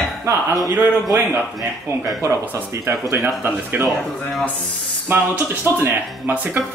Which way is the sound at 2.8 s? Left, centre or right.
Right.